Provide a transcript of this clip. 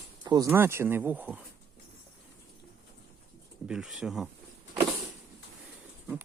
Позначене вухо. Більш всього. Ну,